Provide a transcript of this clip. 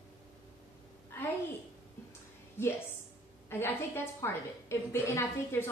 Yes. I think that's part of it. And I think there's